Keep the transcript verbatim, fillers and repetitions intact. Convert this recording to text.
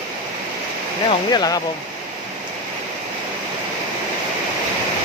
ในห้องเรียนเหรอครับผม